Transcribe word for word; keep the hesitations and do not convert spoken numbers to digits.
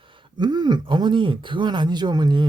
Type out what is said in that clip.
음, 어머니, 그건 아니죠, 어머니.